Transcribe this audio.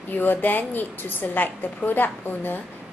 You will then need to select the product owner.